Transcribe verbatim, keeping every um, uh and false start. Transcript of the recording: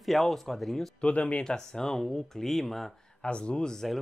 Fiel aos quadrinhos, toda a ambientação, o clima, as luzes, a